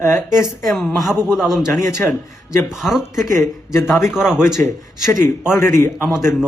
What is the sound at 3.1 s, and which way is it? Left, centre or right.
Speech, left.